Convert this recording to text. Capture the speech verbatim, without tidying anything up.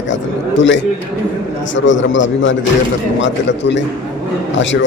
ತೂಲೆ, ಸರ್ವಧರ್ಮದ ಅಭಿಮಾನಿ ದೇವರ ಮಾತೆಲ್ಲ ತೂಲೆ, ಆಶೀರ್ವಾದ.